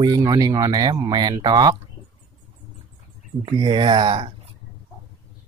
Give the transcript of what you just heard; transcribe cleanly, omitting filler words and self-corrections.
Ingone-ingone mentok. Dia.